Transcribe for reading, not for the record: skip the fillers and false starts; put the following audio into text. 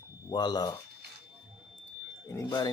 Voila. Anybody?